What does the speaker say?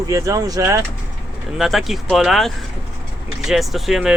Wiedzą, że na takich polach, gdzie stosujemy